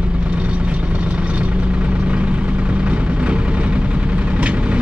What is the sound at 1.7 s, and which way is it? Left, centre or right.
Vehicle, right.